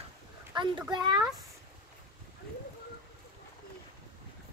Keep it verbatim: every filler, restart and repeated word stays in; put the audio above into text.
On the grass.